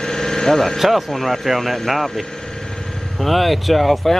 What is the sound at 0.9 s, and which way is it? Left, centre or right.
Speech, centre.